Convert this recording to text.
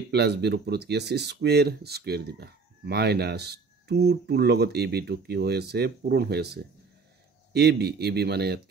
Plus বিৰ ওপৰত কি আছে? স্কুৱেৰ, স্কুৱেৰ দিবা। মাইনাছ টু, tour লগত এ বিটো কি হৈ আছে? পূৰণ হৈ আছে। A B, A B মানে ইয়াত।